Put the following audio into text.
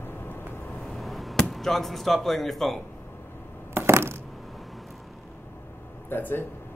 Johnson, stop playing on your phone. That's it?